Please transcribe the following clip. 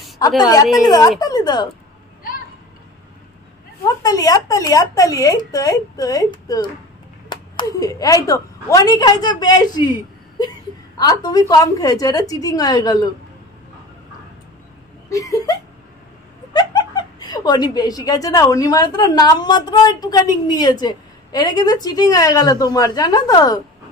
হাততালি, হাততালি দাও, হাততালি দাও, হাততালি, হাততালি, হাততালি। এই তো, এই তো, এই তো, এই তো। উনি খাইছে বেশি আর তুমি কম খেয়েছো, এটা চিটিং হয়ে গেল। উনি বেশি খাইছে না, উনি মাত্র নাম মাত্র একটুখানি নিয়েছে, এটা কিন্তু চিটিং হয়ে গেল তোমার, জানো তো।